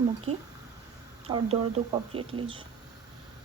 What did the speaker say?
મૂકી અડધો અડધો કપ જેટલી જ.